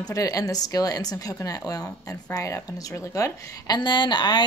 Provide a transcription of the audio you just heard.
Put it in the skillet in some coconut oil and fry it up, and it's really good. And then I